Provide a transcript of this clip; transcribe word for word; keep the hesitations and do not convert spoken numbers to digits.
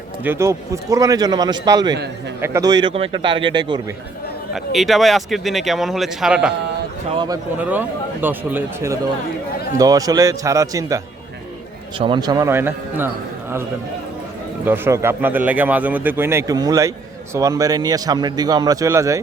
যেহেতু কোরবানির জন্য মানুষ পালবে, হ্যাঁ, হ্যাঁ। একটা তো এইরকম একটা টার্গেটে করবে। আর এটা ভাই আজকের দিনে কেমন হলে ছাড়াটা? চাওয়া ভাই পনেরো, দশ হলে ছেড়ে দেওয়ার। দশ হলে ছাড়ার চিন্তা, সমান সমান হয় না? না, আসবে না। দর্শক আপনাদের লেগে মাঝে মধ্যে কই না একটু মুলাই সোবান বাইরে নিয়ে সামনের দিকেও আমরা চলে যাই।